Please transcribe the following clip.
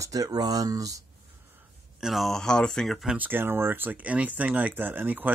It runs, you know, how the fingerprint scanner works, like anything like that, any questions.